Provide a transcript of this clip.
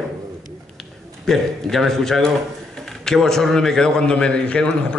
Bien, ya me han escuchado qué bochorno me quedó cuando me dijeron la